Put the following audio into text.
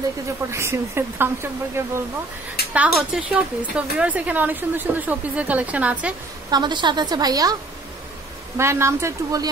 যে প্রোডাকশনের দাম সম্পর্কে বলবো তা হচ্ছে শোপিস। তো ভিউয়ার্স, এখানে অনেক সুন্দর সুন্দর শোপিসের কালেকশন আছে। তো আমাদের সাথে আছে ভাইয়া, ভাইয়ার নামটা একটু বলি।